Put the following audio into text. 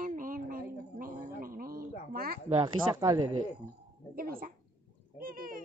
Mak. Nah, kisah kali deh. Dia bisa.